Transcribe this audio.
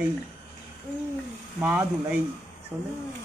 மாதுளை சொல்லு.